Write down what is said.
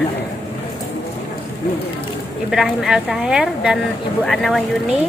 Ibrahim Eltaher dan Ibu Anna Wahyuni.